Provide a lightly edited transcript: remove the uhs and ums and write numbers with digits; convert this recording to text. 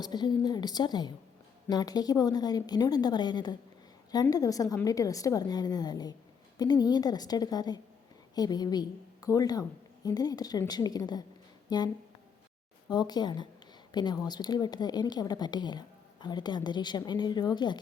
ഹോസ്പിറ്റലിൽ നിന്ന് ഡിസ്ചാർജ് ആയോ? നാട്ടിലേക്ക് പോകുന്ന കാര്യം എന്നോട് എന്താ പറയാഞ്ഞത്? 2 ദിവസം കംപ്ലീറ്റ് റെസ്റ്റ് പറഞ്ഞായിരുന്നതല്ലേ? പിന്നെ നീ എന്താ റെസ്റ്റ് എടുക്കാതെ? ഏ baby, cool down. എന്തിനാ ഇത്ര ടെൻഷൻ അടിക്കുന്നത്? ഞാൻ ഓക്കെയാണ്. പിന്നെ ഹോസ്പിറ്റൽ വിട്ടത് എനിക്ക് അവിടെ പറ്റുകയില്ല. അവിടുത്തെ അന്തരീക്ഷം എന്നെ ഒരു രോഗിയാക്കി.